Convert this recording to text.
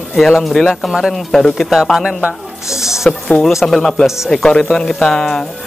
Ya alhamdulillah kemarin baru kita panen Pak, 10-15 ekor itu kan kita.